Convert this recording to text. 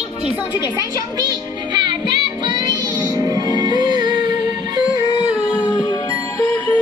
请送去给三兄弟。好的，布利。